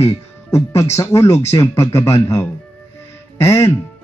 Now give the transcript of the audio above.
Ug pagsaulog sa iyang pagkabanhaw. And